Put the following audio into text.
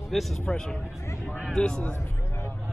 This is pressure. This is.